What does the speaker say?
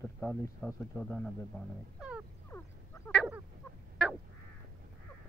43 714 90 92।